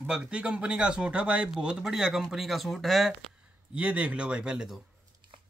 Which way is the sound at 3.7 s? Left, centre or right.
Centre.